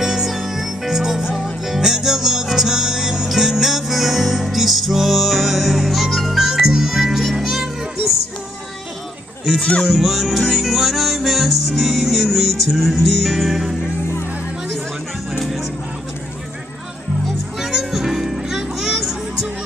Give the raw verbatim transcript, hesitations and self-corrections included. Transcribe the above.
These arms to hold you. And a love time can never destroy. And a love time can never destroy. If you're wondering what I'm asking in return, dear. What is it? Wondering what I'm asking in return, dear. If what I'm, I'm asking to